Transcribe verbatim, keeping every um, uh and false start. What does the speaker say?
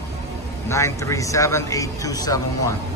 nine three seven, eight two seven one.